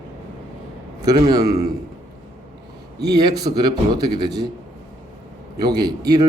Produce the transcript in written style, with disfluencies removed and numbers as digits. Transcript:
그러면 EX 그래프는 어떻게 되지? 여기 1을